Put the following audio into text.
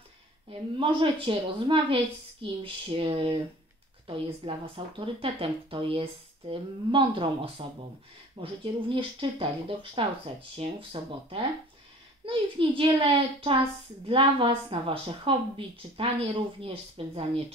Możecie rozmawiać z kimś, kto jest dla Was autorytetem, kto jest mądrą osobą. Możecie również czytać, dokształcać się w sobotę. No i w niedzielę czas dla Was na Wasze hobby, czytanie również, spędzanie